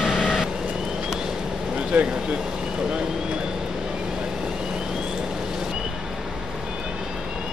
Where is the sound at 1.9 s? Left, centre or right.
Right.